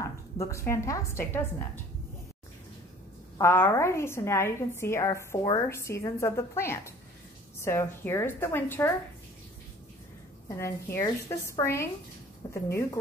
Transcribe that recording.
Looks fantastic, doesn't it? Alrighty, so now you can see our 4 seasons of the plant. So here's the winter, and then here's the spring with the new